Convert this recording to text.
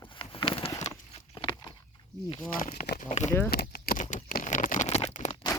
นี่บ่ ออกไปเด้อ